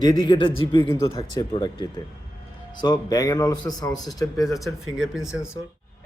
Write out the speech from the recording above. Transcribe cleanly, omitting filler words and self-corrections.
Dedicated GPU কিন্তু থাকছে এই প্রোডাক্টটিতে। So bang and অলুফসেনের sound system পেয়ে যাচ্ছেন, ফিঙ্গারপ্রিন্ট সেন্সর।